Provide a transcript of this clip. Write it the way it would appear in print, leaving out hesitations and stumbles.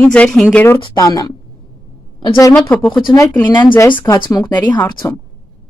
Ձեր 5-րդ տանը։ Ձեր մոտ փոփոխություններ կլինեն ձեր զգացմունքների հարցում։